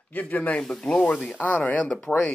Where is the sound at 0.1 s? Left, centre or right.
Left.